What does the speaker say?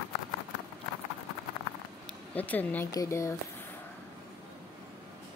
That's a negative.